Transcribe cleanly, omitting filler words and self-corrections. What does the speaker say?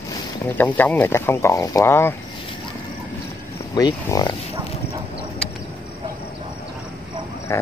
Nó trống trống này chắc không còn quá. Biết mà.